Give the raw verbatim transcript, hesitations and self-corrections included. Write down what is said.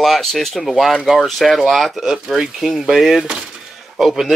System, the Winegard satellite, the upgrade king bed. Open this.